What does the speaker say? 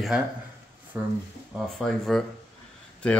Hat from our favourite DIY.